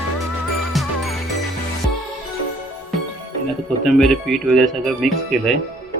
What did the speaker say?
आणि आता कोथिंबीर पीठ वगैरे सगळं मिक्स केलं आहे.